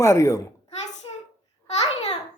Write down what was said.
Arıyorsun? Kaşı. Hayır.